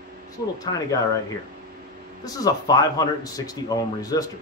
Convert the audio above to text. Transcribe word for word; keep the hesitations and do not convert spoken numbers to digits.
This little tiny guy right here. This is a five hundred sixty ohm resistor.